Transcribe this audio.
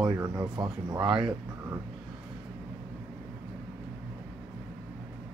Or no fucking riot or.